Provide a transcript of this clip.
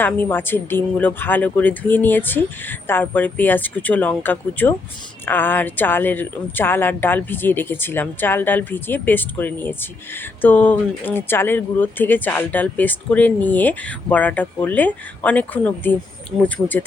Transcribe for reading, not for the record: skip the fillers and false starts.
আমি মাছের ডিমগুলো ভালো করে ধুয়ে নিয়েছি। তারপরে পেঁয়াজ কুচো, লঙ্কা কুচো আর চাল আর ডাল ভিজিয়ে রেখেছিলাম। চাল ডাল ভিজিয়ে পেস্ট করে নিয়েছি। তো চালের গুঁড়োর থেকে চাল ডাল পেস্ট করে নিয়ে বড়াটা করলে অনেকক্ষণ অবধি মুচমুচে।